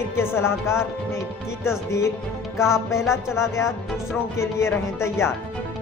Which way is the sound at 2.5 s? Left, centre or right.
Left.